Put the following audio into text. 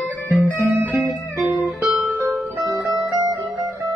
(no speech)